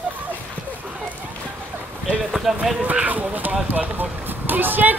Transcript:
Evet hocam, neredesiniz? Orada bağış vardı, boş. Eşek.